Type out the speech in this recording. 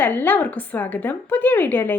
എല്ലാവർക്കും സ്വാഗതം പുതിയ വീഡിയോയിലേക്ക്.